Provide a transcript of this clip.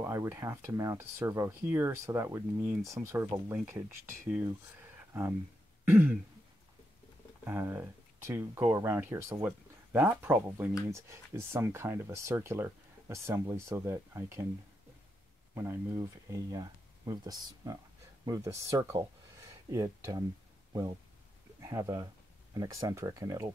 I would have to mount a servo here, so that would mean some sort of a linkage to go around here. So what that probably means is some kind of a circular assembly so that I can, when I move this circle, it will have an eccentric and it'll